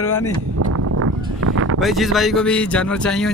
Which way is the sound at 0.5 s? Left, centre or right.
Right.